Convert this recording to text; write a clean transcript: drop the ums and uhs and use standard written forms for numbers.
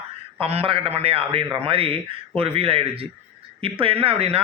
பம்பரக்கட்ட மண்டையா அப்படின்ற மாதிரி ஒரு ஃபீல் ஆகிடுச்சு. இப்போ என்ன அப்படின்னா,